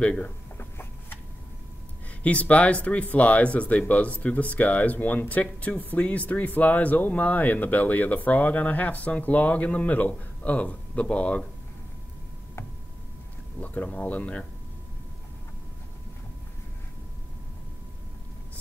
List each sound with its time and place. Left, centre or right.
0.0 s speech: centre
0.6 s a sound: left
2.2 s speech: centre
13.8 s speech: left